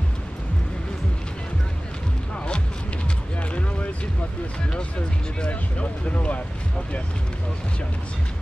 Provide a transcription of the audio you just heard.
Yeah, I don't know where is it, but yes, also in the direction. But I don't know where. But yes, it is also.